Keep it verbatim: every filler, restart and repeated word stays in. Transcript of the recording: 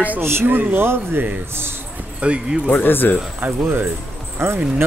She would love this. I think you would. What is it? I would. I don't even know.